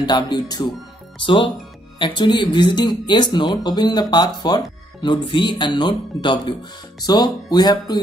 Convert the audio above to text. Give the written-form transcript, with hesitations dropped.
W2. So actually visiting S node opening the path for node V and node W. So we have to